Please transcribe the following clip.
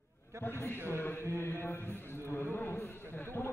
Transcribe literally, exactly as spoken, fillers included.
Caprice est un fils de Maurice.